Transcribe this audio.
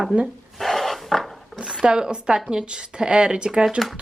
Ładny. Zostały ostatnie cztery. Ciekawe, czy w